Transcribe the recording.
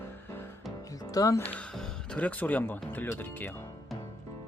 일단 드랙 소리 한번 들려드릴게요.